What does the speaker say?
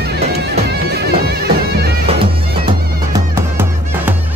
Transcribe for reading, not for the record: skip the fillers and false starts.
(no speech)